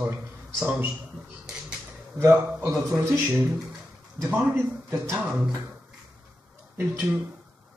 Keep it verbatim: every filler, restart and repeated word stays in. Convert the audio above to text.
Sorry, sounds. The, the phonetician divided the tongue into.